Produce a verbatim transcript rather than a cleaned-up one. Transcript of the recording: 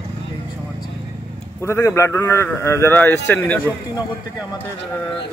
এই সমাজসেবী। কোথা থেকে ব্লাড ডোনার যারা এসছেন? এটা শক্তিনগর থেকে আমাদের।